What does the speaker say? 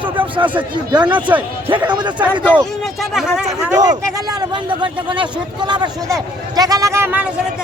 ব্যবসা আছে, কি ব্যাংক আছে, সেখানে আমাদের চাকরি দাও, আমাদের চাকরি দাও। টাকা আর বন্ধ করতে কোনো সুদ তোলা আবার সুদে টাকা লাগায় মানুষের।